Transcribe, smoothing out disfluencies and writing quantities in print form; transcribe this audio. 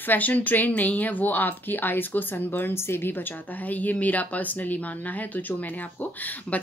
Fashion trend नहीं है, वो आपकी आईज़ को सनबर्न से भी बचाता है। ये मेरा पर्सनली मानना है, तो जो मैंने आपको बता।